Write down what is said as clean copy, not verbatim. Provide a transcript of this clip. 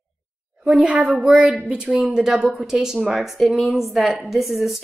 When you have a word between the double quotation marks, it means that this is a